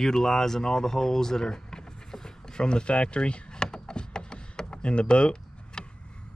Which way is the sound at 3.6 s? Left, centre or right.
Centre.